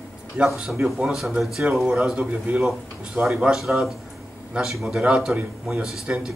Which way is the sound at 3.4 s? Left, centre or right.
Centre.